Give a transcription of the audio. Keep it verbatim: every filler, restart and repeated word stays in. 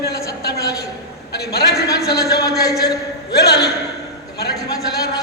सत्ता मिळाली आणि मराठी माणसाला जेव्हा द्यायचे वेळ आली तर मराठी माणसाला.